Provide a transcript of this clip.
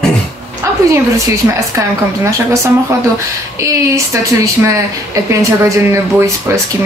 A później wróciliśmy SKM-ką do naszego samochodu i stoczyliśmy 5-godzinny bój z polskimi.